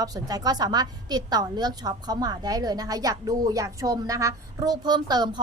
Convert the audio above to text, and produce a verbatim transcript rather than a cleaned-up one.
อบสนใจก็สามารถติดต่อเลือกช็อปเข้ามาได้เลยนะคะ อยากดูอยากชมนะคะ รูปเพิ่มเติม